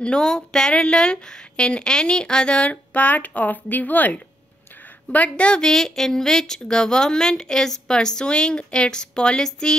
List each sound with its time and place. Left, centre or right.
0.2 s a woman's voice: centre; by 4.2 s left
5.3 s a woman's voice: centre
5.7 s a woman's voice: centre